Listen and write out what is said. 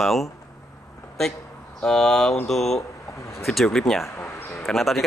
Mau take untuk apa, Mas? Video klipnya. Oke. Karena tadi.